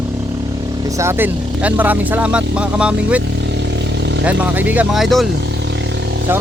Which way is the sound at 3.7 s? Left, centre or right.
Right.